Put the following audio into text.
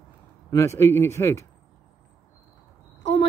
And that's eating its head. Oh my